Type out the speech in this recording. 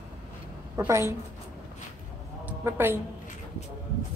빠이빠이. 빠이빠이.